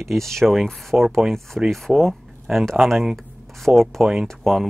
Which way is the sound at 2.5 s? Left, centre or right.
Centre.